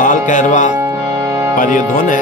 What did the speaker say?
काल कहरवा पर युद्धों ने।